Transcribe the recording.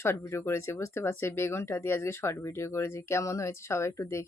Short video করেছি, বুঝতে পারছি? বেগুনটা দিয়ে আজকে শর্ট ভিডিও করেছি, কেমন হয়েছে সবাই একটু দেখে।